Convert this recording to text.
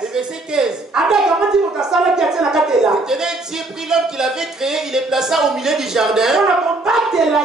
Le verset 15. Abi akamati moto asalaki atie na kati elanga. L'Éternel Dieu prit l'homme qu'il avait créé, il le plaça au milieu du jardin. Mpona kobatela.